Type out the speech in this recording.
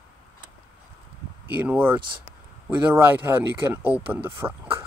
Inwards. With the right hand you can open the frunk.